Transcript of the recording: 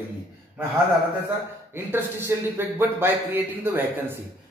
मग हा झाला त्याचा interstitial defect, but by creating the vacancy.